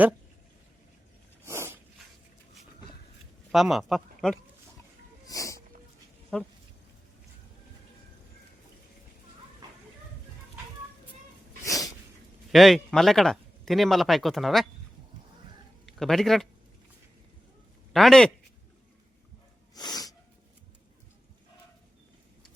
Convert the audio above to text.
పామ్మా పా, నడు నడు. ఏయ్, మళ్ళీ ఎక్కడ తిని మళ్ళీ పైకి వస్తున్నారా? బయటికి రండి, రాండి.